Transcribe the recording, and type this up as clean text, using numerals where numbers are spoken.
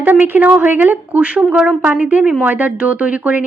ময়দা মেখে নেওয়া হয়ে গেলে কুসুম গরম পানি দিয়ে আমি ময়দার ডো তৈরি করে।